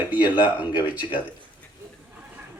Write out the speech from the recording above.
அடியெல்லாம் அங்கே வச்சுக்காது.